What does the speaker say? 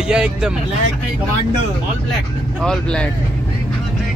भैया एकदम Black commando, all black, all black.